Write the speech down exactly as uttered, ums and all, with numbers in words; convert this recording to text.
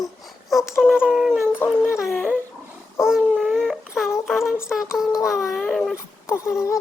ఎట్లున్నారు? మంచిగా ఉన్నారా? ఏమో, చలికాలం స్టార్ట్ అయింది కదా, మస్తు చలి.